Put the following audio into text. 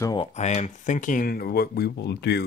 So I am thinking what we will do